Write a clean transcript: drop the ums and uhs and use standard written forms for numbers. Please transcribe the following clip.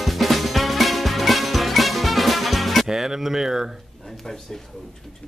Hand him the mirror. 956022.